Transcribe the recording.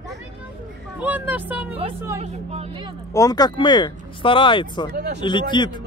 Вон наш самый высокий. Он как мы, старается и летит.